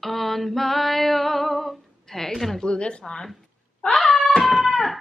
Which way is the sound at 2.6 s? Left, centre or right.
Left.